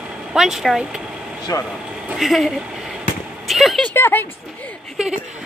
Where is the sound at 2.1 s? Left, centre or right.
Centre.